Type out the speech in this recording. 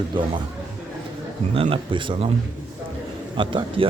Відомо. Не написано. А так я.